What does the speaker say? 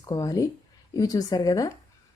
కోవాలి. ఇవి చూసారు కదా.